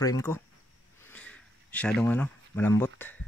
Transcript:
Frame ko. Masyadong ano, malambot.